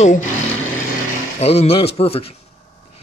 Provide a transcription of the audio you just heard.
Other than that, it's perfect.